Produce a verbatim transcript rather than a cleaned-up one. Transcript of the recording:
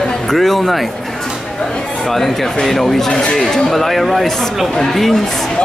Grill night. Garden Cafe, Norwegian Jade, jambalaya rice, pork and beans.